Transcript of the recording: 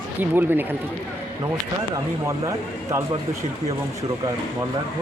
কি বলবেন এখান থেকে? নমস্কার, আমি মল্লার, তালবাদ্য শিল্পী এবং সুরকার মল্লার।